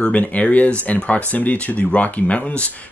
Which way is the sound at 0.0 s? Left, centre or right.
Left.